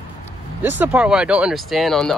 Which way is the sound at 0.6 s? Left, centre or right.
Centre.